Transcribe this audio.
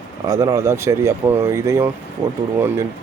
அதனால தான் சரி அப்போ இதையும் போட்டு விடுவோம்னு.